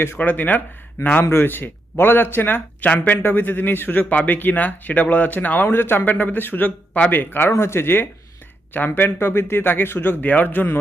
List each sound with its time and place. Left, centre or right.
0.2 s a man's voice: left